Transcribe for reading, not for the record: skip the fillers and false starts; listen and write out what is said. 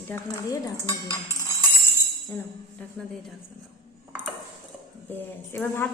ঢাকনা দিয়ে ঢাকনা দিয়ে দাও, ঢাকনা দিয়ে ঢাকনা দাও। বেশ, এবার ভাত।